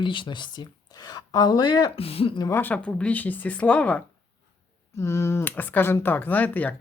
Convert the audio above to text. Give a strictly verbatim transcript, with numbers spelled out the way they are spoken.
Публічності. Але ваша публічність і слава, м, скажімо так, знаєте як,